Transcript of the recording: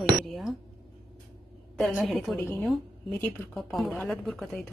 Area podi, ಮಿರಿ ಬುರ್ಕ powder, ಹಲದ ಬುರ್ಕ.